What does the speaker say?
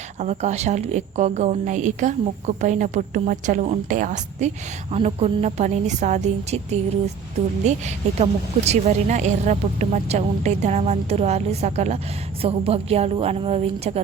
అవకాశాలు ఎక్కువగా ఉన్నాయి. ఇక ముక్కు పైన పుట్టుమచ్చలు ఉంటే ఆస్తి అనుకున్న పనిని సాధించి తీరుతుంది. ఇక ముక్కు చివరిన ఎర్ర పుట్టుమచ్చ ఉంటే ధనవంతురాలు, సకల సౌభాగ్యాలు అనుభవించగలరు.